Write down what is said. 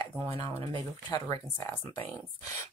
Going on and maybe try to reconcile some things.